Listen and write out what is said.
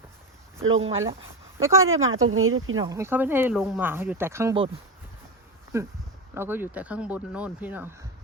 ลงมาแล้ว ไม่ค่อยได้มาตรงนี้ด้วยพี่น้องไม่ค่อยได้ลงมาอยู่แต่ข้างบน เราก็อยู่แต่ข้างบนโน่นพี่น้อง